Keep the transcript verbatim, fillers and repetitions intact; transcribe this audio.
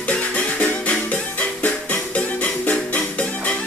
(no speech)